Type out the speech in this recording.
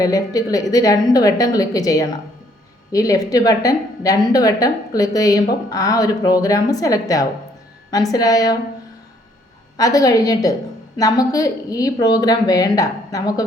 Left click, ഇത് രണ്ട് വട്ടം ക്ലിക്ക് ചെയ്യണം. ഈ ലെഫ്റ്റ് ബട്ടൺ രണ്ട് വട്ടം ക്ലിക്ക് ചെയ്യുമ്പം ആ ഒരു പ്രോഗ്രാം സെലക്ട് ആവും. മനസ്സിലായോ? അത് കഴിഞ്ഞിട്ട് നമുക്ക് ഈ പ്രോഗ്രാം വേണ്ട, നമുക്ക്.